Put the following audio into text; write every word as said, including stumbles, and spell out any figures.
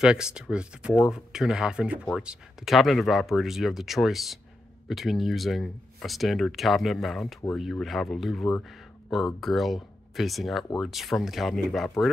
Fixed with four two and a half inch ports. The cabinet evaporators, you have the choice between using a standard cabinet mount where you would have a louver or a grill facing outwards from the cabinet evaporator.